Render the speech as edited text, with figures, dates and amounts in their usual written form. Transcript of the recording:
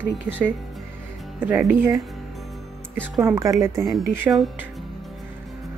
तरीके से रेडी है। इसको हम कर लेते हैं डिश आउट।